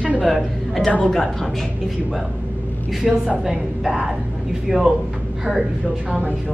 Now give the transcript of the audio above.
Kind of a double gut punch, if you will. You feel something bad. You feel hurt, you feel trauma, you feel